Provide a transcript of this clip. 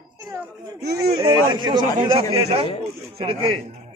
এটা কে?